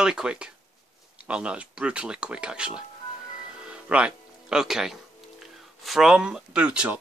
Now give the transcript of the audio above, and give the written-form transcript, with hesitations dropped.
Really quick. Well, no, it's brutally quick actually. Right, okay. From Bootup,